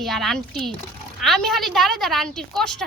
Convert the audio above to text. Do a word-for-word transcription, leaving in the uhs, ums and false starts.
আর aunty, আমি খালি দাঁড়ে দাঁড়া আন্টির কষ্ট।